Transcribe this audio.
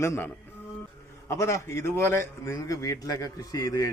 എന്നാണ്. അപ്പോൾ ദാ ഇതുപോലെ നിങ്ങൾക്ക് വീട്ടിലൊക്കെ കൃഷി ചെയ്ത്.